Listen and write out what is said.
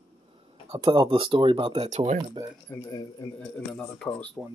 I'll tell the story about that toy in a bit, in another post one